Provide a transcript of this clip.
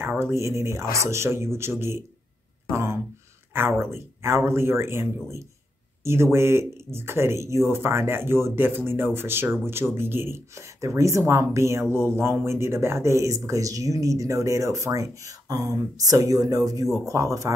Hourly, and then they also show you what you'll get hourly or annually. Either way you cut it, you'll find out, you'll definitely know for sure what you'll be getting. The reason why I'm being a little long-winded about that is because you need to know that up front, so you'll know if you will qualify.